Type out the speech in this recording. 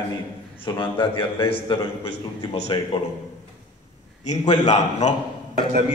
Sono andati all'estero in quest'ultimo secolo. In quell'anno 80.000.